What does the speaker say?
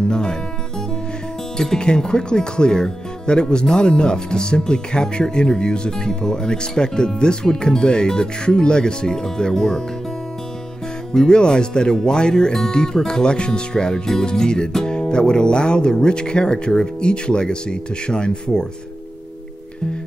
It became quickly clear that it was not enough to simply capture interviews of people and expect that this would convey the true legacy of their work. We realized that a wider and deeper collection strategy was needed that would allow the rich character of each legacy to shine forth.